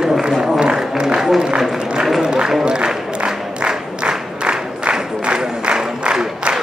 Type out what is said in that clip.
Aho.